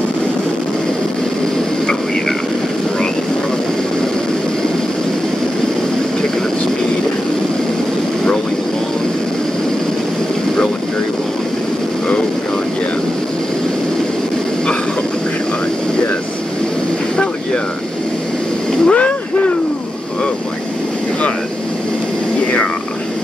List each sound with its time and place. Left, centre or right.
18.9 s boat: left